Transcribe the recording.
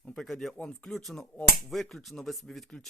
Наприклад, є on включено, off виключено, ви собі відключили.